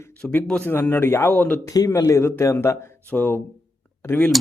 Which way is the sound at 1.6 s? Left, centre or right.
Left.